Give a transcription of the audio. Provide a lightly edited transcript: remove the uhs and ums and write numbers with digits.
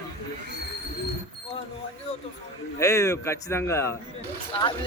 ఏ ఖచ్చితంగా.